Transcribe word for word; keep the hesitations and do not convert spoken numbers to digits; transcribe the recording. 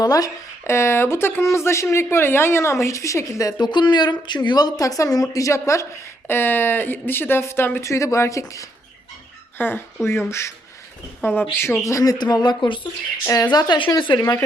Ee, bu takımımız da şimdilik böyle yan yana ama hiçbir şekilde dokunmuyorum. Çünkü yuvalık taksam yumurtlayacaklar. Ee, dişi de hafiften bir tüyü de bu erkek. Ha, uyuyormuş. Vallahi bir şey oldu zannettim, Allah korusun. Ee, zaten şöyle söyleyeyim arkadaşlar.